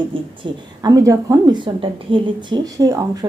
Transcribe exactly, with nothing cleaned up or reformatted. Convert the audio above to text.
দিচ্ছি। আমি যখন মিশ্রণটা ঢেলেছি সেই অংশ।